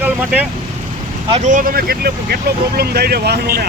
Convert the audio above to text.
માટે આ જુઓ તમે, કેટલો કેટલો પ્રોબ્લેમ થાય છે વાહનોને.